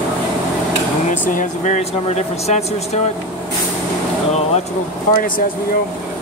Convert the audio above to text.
And this thing has a various number of different sensors to it. A little electrical harness as we go.